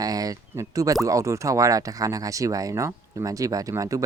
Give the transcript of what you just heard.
သူ့ဘက်သူ auto ထွက်သွားတာတစ်ခါနှစ်ခါရှိပါရဲ့နော်ဒီမှာကြည့်ပါဒီမှာသူ့။